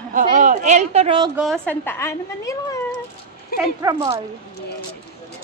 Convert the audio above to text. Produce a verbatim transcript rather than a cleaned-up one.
Oo, El Torogo, Santa Ana, Manila. Centro Mall.